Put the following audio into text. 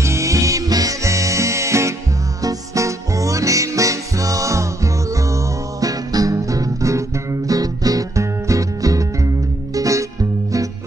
Y me dejas un inmenso dolor.